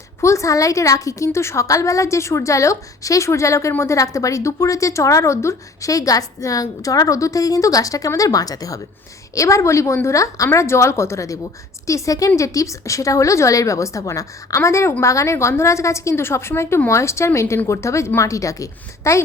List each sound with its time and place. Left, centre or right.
0.2 s a woman's voice: left
9.3 s a woman's voice: left